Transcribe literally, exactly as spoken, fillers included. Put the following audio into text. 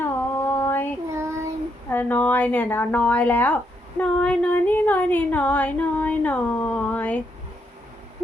อย เออนอยเนี่ยเอานอยแล้วนอยนอยนี่นอยนี่นอยนอยนอย